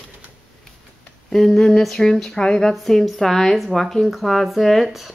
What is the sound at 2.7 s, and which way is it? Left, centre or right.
Speech, centre.